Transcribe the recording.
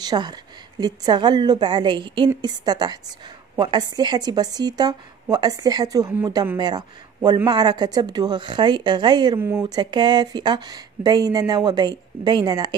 شهر للتغلب عليه إن استطعت، وأسلحتي بسيطة وأسلحته مدمرة، والمعركة تبدو غير متكافئة بيننا.